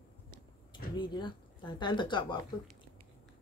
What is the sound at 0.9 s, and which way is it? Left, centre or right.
Speech, centre.